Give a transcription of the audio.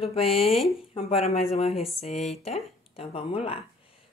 Tudo bem? Vamos para mais uma receita. Então vamos lá.